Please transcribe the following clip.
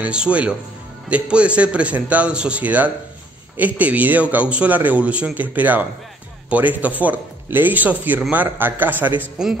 El suelo. Después de ser presentado en sociedad, este video causó la revolución que esperaban. Por esto Ford le hizo firmar a Cázares un